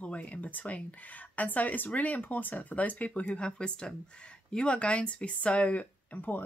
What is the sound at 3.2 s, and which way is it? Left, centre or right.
Speech, left.